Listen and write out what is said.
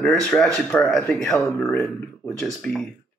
Nurse Ratched part, I think Helen Mirren would just be.